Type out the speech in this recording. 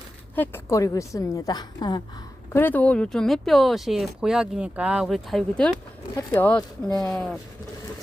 헥헥거리고 있습니다. 그래도 요즘 햇볕이 보약이니까 우리 다육이들 햇볕, 네.